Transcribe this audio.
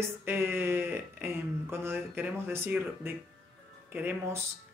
Cuando queremos decir queremos.